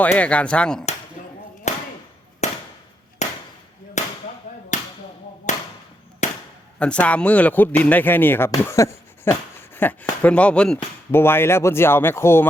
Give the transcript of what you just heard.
แอ้การช่าง อัน 3 มื้อแล้วขุดดินได้แค่นี้ครับ เพิ่นบอกเพิ่นบ่ไหวแล้ว เพิ่นสิเอาแมคโครม